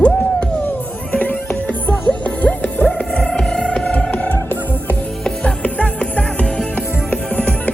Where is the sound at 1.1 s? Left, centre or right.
Left.